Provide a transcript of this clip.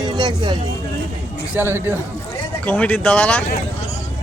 বিশাল video. কমিটির দাদারা।